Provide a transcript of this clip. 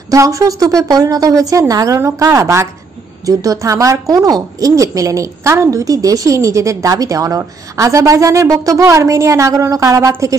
ধ্বংসস্তূপে পরিণত হয়েছে নাগরনো কারাবাখ। যুদ্ধ থামার কোনো ইঙ্গিত মেলেনি, কারণ দুইটি দেশই নিজেদের দাবিতে অনড়। আজারবাইজানের বক্তব্য, আর্মেনিয়া নাগরনো কারাবাখ থেকে